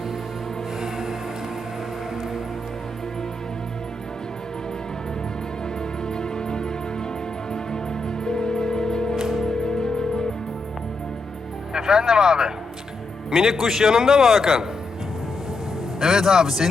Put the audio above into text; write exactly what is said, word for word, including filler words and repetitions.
Efendim abi. Minik kuş yanında mı Hakan? Evet abi, senin.